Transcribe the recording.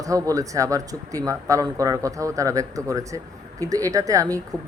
কথাও বলেছে, আবার চুক্তি পালন করার কথাও তারা ব্যক্ত করেছে। কিন্তু এটাতে আমি খুব